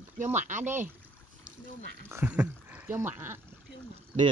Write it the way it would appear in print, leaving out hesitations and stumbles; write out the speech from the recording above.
Miêu mã đi. Miêu mã. Miêu mã. Đây.